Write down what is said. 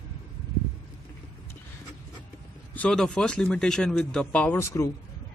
So the first limitation with the power screw